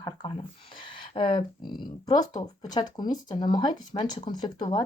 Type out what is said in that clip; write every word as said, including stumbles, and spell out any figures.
аркана. Е, Просто в початку місяця намагайтесь менше конфліктувати.